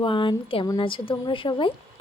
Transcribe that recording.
One, কেমন আছো তোমরা সবাই?